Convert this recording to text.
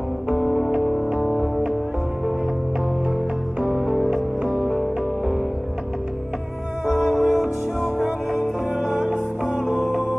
I will choke until I swallow.